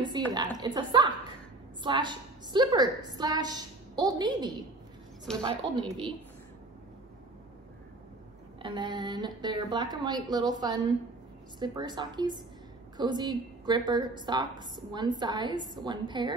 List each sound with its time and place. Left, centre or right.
0.2 s a woman's voice: centre
8.6 s a woman's voice: centre
11.6 s a woman's voice: centre